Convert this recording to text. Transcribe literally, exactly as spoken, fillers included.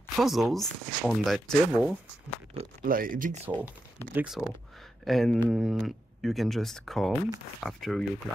Puzzles on that table, like jigsaw, jigsaw, and you can just come after your class.